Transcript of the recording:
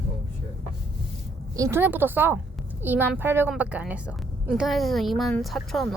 Oh shit. 인터넷보다 싸. 20,800원밖에 안 했어. 인터넷에서 24,000원.